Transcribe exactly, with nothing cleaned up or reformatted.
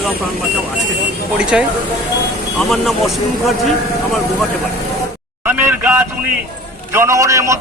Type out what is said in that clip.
প্রাণ বাঁচাও আছে। পরিচয়? আমার নাম অসীম মুখার্জি, আমার গোঘাটে বাড়ি। আমের গাছ উনি জনগণের মধ্যে।